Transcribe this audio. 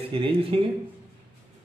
Series लिखेंगे।